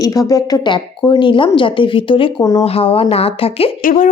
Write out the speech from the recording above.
এইভাবে একটা ট্যাপ করে নিলাম যাতে ভিতরে কোনো হাওয়া না থাকে। এবার।